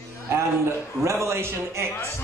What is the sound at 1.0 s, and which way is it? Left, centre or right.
Speech, right.